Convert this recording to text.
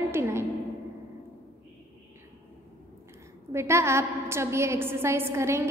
29। बेटा आप जब ये एक्सरसाइज करेंगे।